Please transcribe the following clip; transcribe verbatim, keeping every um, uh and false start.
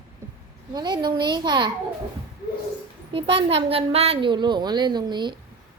มาเล่นตรงนี้ค่ะ พี่ปั้นทำกันบ้านอยู่ลูกมาเล่นตรงนี้